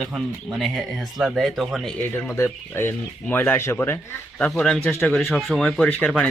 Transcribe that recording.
যখন মানে হেসলা দেয় তখন এইটার মধ্যে ময়লা এসে পড়ে। তারপরে আমি চেষ্টা করি সবসময় পরিষ্কার পানি।